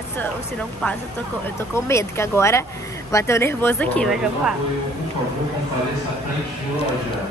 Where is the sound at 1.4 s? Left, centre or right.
Centre.